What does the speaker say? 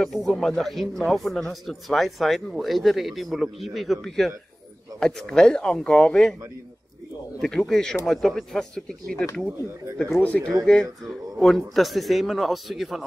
Buch mal nach hinten auf und dann hast du zwei Seiten, wo ältere Etymologiebücher als Quellangabe, der Kluge ist schon mal doppelt fast so dick wie der Duden, der große Kluge, und dass das ja immer nur Auszüge von